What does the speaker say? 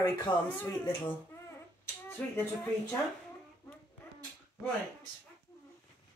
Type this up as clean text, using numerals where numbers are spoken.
Very calm, sweet little creature. Right.